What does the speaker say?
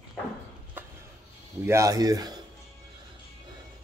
We out here.